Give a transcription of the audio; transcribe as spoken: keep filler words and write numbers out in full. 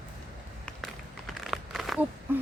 อุ๊บ